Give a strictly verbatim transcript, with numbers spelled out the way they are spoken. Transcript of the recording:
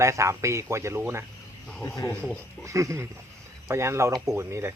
ได้สามปีกว่าจะรู้นะ เพราะฉะนั้นเราต้องปลูกแบบนี้เลย